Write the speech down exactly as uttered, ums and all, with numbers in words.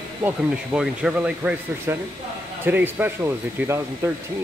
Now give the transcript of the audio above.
Welcome to Sheboygan Chevrolet Chrysler Center. Today's special is a two thousand thirteen.